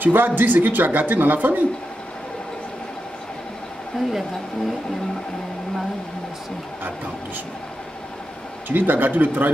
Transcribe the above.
Tu vas dire ce que tu as gâté dans la famille. Il a gâté le mariage de mes soeurs. Attends, doucement. Tu dis que tu as gâté le travail.